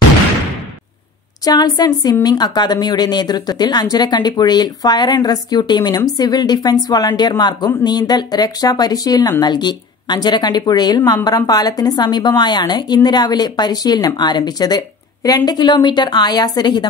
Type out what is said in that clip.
Charlson swimming അക്കാദമിയുടെ നേതൃത്വത്തിൽ അഞ്ചരക്കണ്ടിപ്പുഴയിൽ fire and rescue ടീമിനും സിവിൽ ഡിഫൻസ് വളണ്ടിയർമാർക്കും നീന്തൽ രക്ഷാ പരിശീലനം നൽകി. അഞ്ചരക്കണ്ടിപ്പുഴയിൽ മമ്പറം പാലത്തിന് സമീപമായാണ് ഇന്ന് രാവിലെ പരിശീലനം ആരംഭിച്ചത്. 2 കിലോമീറ്റർ ആയാസരഹിതം.